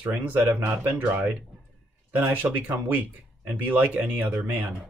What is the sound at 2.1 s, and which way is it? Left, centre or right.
Speech, right.